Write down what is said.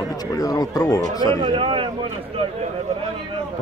Biće bolje da od prvog sad ide.